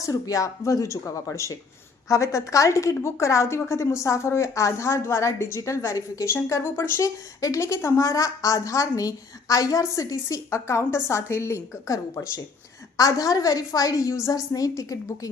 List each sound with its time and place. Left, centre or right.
0.0 s speech: left